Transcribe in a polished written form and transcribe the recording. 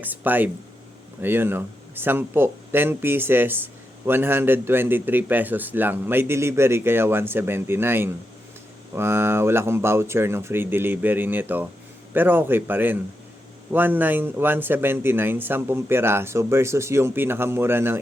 X5. Ayun, no. 10, 10 pieces, 123 pesos lang. May delivery kaya 179. Wala akong voucher ng free delivery nito. Pero okay pa rin. 19, 179, 10 piraso versus yung pinakamura ng